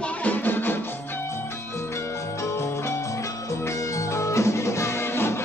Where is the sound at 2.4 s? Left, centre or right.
Left.